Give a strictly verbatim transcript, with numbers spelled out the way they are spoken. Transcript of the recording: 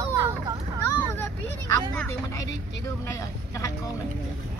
Ông đưa tiền bên đây đi, chị đưa bên đây rồi cho hai cô này.